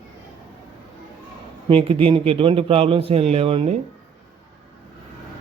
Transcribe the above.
మీకు దీనికి ఎటువంటి ప్రాబ్లమ్స్ ఏం లేవండి.